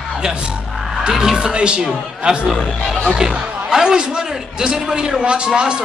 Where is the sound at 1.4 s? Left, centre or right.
Right.